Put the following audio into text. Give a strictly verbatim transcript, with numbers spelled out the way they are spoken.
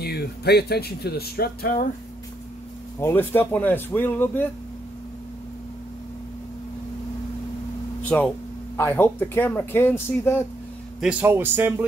You pay attention to the strut tower. I'll lift up on this wheel a little bit. So I hope the camera can see that. This whole assembly.